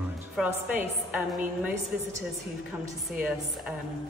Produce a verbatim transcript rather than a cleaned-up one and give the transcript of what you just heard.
Right. For our space, I mean, most visitors who've come to see us um,